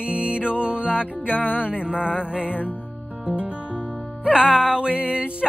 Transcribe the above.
Needle like a gun in my hand. I wish.